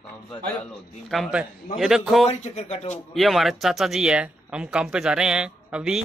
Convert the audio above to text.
काम पे। ये देखो, ये हमारे चाचा जी है, हम काम पे जा रहे हैं अभी।